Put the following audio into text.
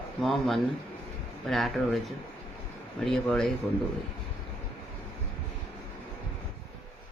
മോൻ വന്ന് ഒരാട്ടോ വിളിച്ച് മെഡിക്കൽ കോളേജിൽ കൊണ്ടുപോയി.